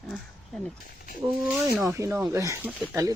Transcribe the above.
อ่ะแค่นี้โอ้ยน้องพี่น้องเอ้ยมันเป็นตะลิ